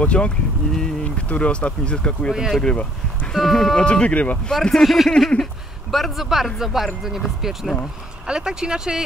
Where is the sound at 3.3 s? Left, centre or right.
Centre.